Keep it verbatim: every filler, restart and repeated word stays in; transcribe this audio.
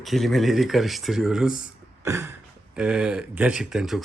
Kelimeleri karıştırıyoruz. Ee, gerçekten çok.